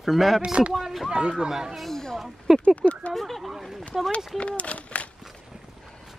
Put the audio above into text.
For maps. Google Maps. Somebody scream.